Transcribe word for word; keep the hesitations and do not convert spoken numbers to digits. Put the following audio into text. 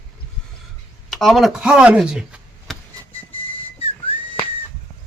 આ મને ખાવાને છે.